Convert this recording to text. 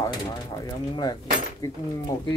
Hỏi ông là một cái.